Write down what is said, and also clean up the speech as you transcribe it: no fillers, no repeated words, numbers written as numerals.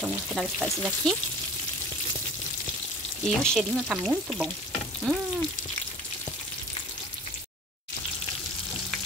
Então, vou finalizar esses aqui. E o cheirinho tá muito bom.